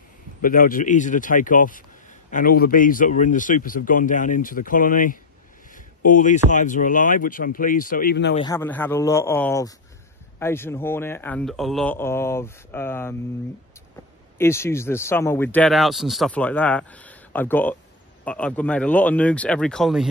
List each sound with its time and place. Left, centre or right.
0.4 s speech: left
8.4 s a man's voice: centre
14.4 s speech: centre